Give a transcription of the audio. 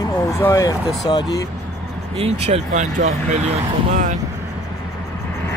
این اوضاع اقتصادی، این 40-50 میلیون تومن.